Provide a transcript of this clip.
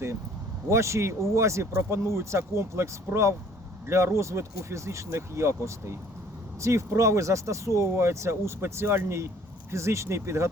Вашій увазі пропонується комплекс вправ для розвитку фізичних якостей. Ці вправи застосовуються у спеціальній фізичній підготовці.